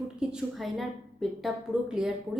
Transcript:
কিচ্ছু খাই না, আর পেটটা পুরো ক্লিয়ার করি।